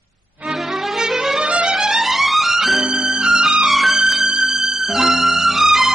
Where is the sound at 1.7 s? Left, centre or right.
Centre.